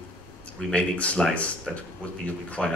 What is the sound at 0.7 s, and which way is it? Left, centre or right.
Speech, left.